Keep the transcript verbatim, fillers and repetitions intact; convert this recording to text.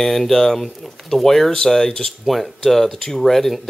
And um, the wires, I just went uh, the two red and